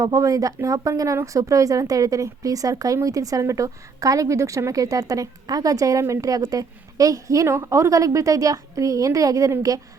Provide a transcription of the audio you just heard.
ಅಪ್ಪ ಬಂದಿದ್ದ, ನಮ್ಮಪ್ಪನಿಗೆ ನಾನು ಸೂಪರ್ವೈಸರ್ ಅಂತ ಹೇಳ್ತೇನೆ, ಪ್ಲೀಸ್ ಸರ್ ಕೈ ಮುಗಿತೀನಿ ಸರ್ ಅಂದ್ಬಿಟ್ಟು ಕಾಲಿಗೆ ಬಿದ್ದು ಕ್ಷಮೆ ಕೇಳ್ತಾ ಇರ್ತಾನೆ. ಆಗ ಜಯರಾಮ್ ಎಂಟ್ರಿ ಆಗುತ್ತೆ. ಏಯ್ ಏನು ಅವ್ರ ಕಾಲಿಗೆ ಬೀಳ್ತಾ ಇದೆಯಾ ರೀ, ಏನ್ರಿ ಆಗಿದೆ ನಿಮಗೆ?